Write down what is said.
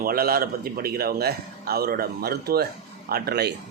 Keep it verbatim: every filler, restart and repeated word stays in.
வள்ளலாரை பற்றி படிக்கிறவங்க அவரோட மருத்துவ ஆற்றலை.